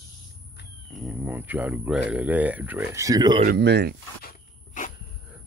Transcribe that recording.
I want y'all to grab that address, you know what I mean?